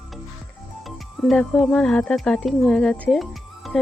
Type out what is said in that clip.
দেখো আমার হাতা কাটিং হয়ে গেছে।